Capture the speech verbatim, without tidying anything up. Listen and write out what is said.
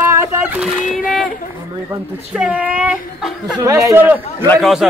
Patatine. Mamma mia, quanto ci. Questo La cosa.